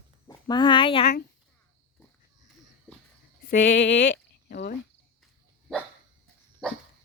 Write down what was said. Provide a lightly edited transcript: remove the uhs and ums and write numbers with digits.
มาหาหยัง เส โอ้ย